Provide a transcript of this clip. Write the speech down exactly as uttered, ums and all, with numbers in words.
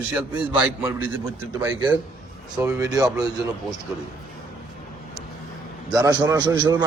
Official page bike মার্কেটে প্রত্যেকটা বাইকের ছবি, ভিডিও আপনাদের জন্য পোস্ট করি। যারা সরাসরি শোরুমে।